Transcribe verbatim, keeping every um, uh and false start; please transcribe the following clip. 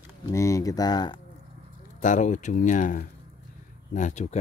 Nih kita taruh ujungnya. Nah, juga.